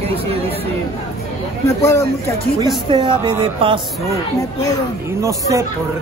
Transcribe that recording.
Dice, Me puedo, muchachita. Fuiste ave de paso. Me puedo. Y no sé por